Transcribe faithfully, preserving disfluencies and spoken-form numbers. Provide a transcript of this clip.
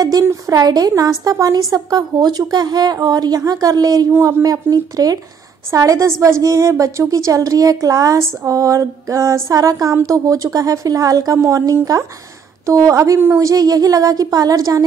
दिन फ्राइडे, नाश्ता पानी सबका हो चुका है और यहाँ कर ले रही हूँ अब मैं अपनी थ्रेड। साढ़े दस बज गए हैं, बच्चों की चल रही है क्लास और आ, सारा काम तो हो चुका है फिलहाल का मॉर्निंग का। तो अभी मुझे यही लगा कि पार्लर जाने।